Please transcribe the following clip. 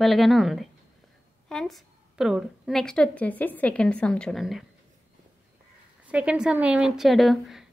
ఈక్వల్గానే ఉంది. Hence proved. Next వచ్చేసి second some చూడండి. సెకండ్ సమ్ ఏమి ఇచ్చాడు?